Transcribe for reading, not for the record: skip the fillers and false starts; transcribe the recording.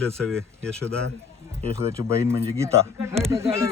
सगळे यशोदा, यशोदाची बहीण म्हणजे गीता.